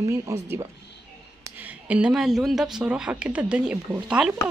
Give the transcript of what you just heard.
قصدي بقى. إنما اللون ده بصراحة كده اداني ابهار. تعالوا بقى.